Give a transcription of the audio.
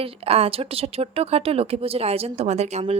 ছোট্ট ছোট্টখাটো লক্ষ্মী পুজোর আয়োজন তোমাদের কেমন?